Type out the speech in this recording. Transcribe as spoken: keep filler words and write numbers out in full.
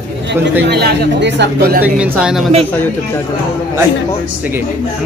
Kunting, kunting mensahe naman sir sa YouTube channel. Ay, sige.